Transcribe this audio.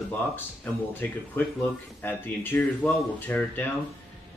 The box, and we'll take a quick look at the interior as well. We'll tear it down.